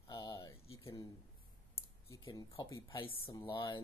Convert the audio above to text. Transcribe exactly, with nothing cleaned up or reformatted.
Uh, you can you can copy paste some lines.